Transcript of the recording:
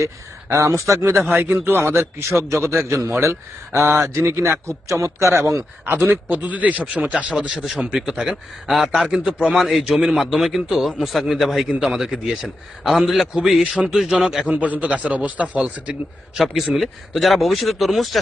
মুস্তাক মৃধা ভাই কিন্তু আমাদের কৃষক জগতের একজন মডেল, যিনি কিনা খুব চমৎকার এবং আধুনিক পদ্ধতিতেই সবসময় চাষাবাদের সাথে সম্পৃক্ত থাকেন। তার কিন্তু প্রমাণ এই জমির মাধ্যমে কিন্তু মুস্তাক মৃধা ভাই কিন্তু আমাদেরকে দিয়েছেন। আলহামদুলিল্লাহ খুবই সন্তোষজনক এখন পর্যন্ত গাছের অবস্থা, ফল সেটিং সবকিছু মিলে। তো যারা ভবিষ্যতে তরমুজ চাষ